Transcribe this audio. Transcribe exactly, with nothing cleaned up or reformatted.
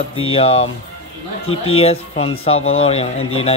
The um, T P S from Salvadorian in the United.